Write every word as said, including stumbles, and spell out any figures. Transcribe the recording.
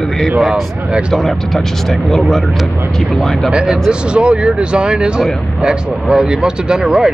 To the apex. Wow, don't have to touch a stick. A little rudder to keep it lined up. And, and this is all your design, is it? Oh, yeah. Excellent. Well, you must have done it right.